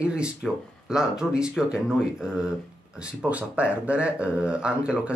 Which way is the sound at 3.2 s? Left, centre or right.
Centre.